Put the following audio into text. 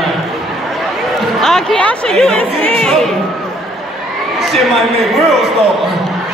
Kiasha, you insane. Shit might make world star.